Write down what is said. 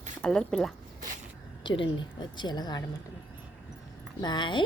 అల్లరి పిల్ల. చూడండి వచ్చి ఎలాగ ఆడమంటున్నా. బాయ్.